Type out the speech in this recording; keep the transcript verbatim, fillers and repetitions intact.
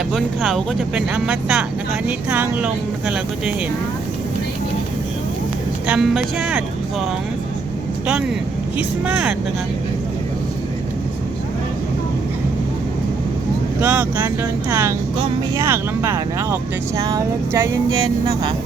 บนเขาก็จะเป็นอมตะนะคะนี่ทางลงนะคะเราก็จะเห็น ธรรมชาติของ ต้นคริสต์มาสนะคะ ก็การเดินทางก็ไม่ยากลำบากนะ ออกแต่เช้าแล้วใจเย็นๆนะคะ